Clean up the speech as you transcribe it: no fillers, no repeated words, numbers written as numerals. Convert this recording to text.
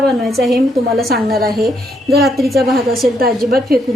बनवायचा हे मी तुम्हाला सांगणार आहे. जर रात्रीचा भात असेल तर अजिबात फेकून.